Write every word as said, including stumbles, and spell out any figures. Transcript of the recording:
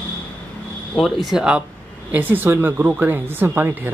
और इसे आप ऐसी सॉइल में ग्रो करें जिसमें पानी ठहरा।